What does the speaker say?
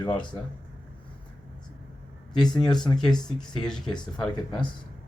Varsa. Destenin yarısını kestik. Seyirci kesti, fark etmez.